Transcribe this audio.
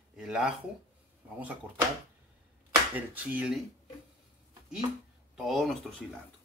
El ajo, vamos a cortar el chile y todo nuestro cilantro.